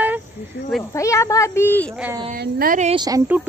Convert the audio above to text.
With Bhaiya Bhabhi and Naresh and Tutu.